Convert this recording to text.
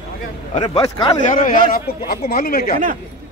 अरे बस कहाँ ले जा रहे हो यार? आपको मालूम है क्या?